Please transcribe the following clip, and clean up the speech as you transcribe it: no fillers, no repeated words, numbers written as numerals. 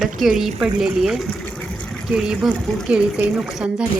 केळी पडलेली आहे. केळी भरपूर केळीचंही नुकसान झाले.